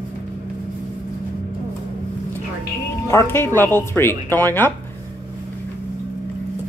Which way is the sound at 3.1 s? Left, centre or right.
Centre.